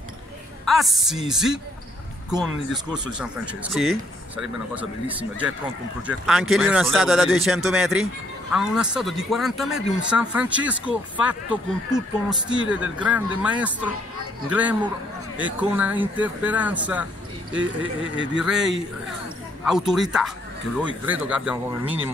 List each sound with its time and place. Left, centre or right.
0.7 s speech: centre
2.9 s speech: centre
18.1 s a man's voice: right
18.4 s speech: centre